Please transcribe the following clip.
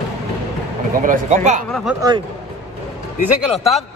Mi compa, ese compa. Dicen que los